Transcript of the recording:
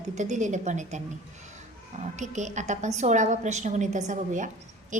तिथं दिलेलं पण आहे त्यांनी. ठीक आहे, आता आपण 16वा प्रश्न गणिताचा बघूया.